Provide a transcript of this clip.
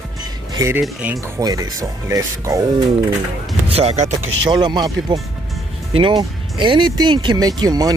Hit it and quit it. So let's go. So I got the cashola, my people. You know, anything can make you money.